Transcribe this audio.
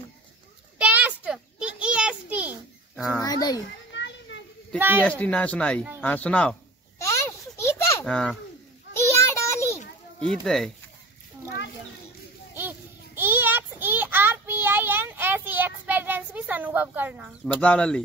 Test, TEST। हाँ। TEST ना सुनाई। हाँ सुनाओ। टेस्ट, टी ते। हाँ। TREE। ई ते। EXERPINSE, experience भी अनुभव करना। बताओ लली।